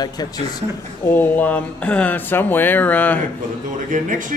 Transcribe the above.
Catch us all somewhere. Got to do it again next year.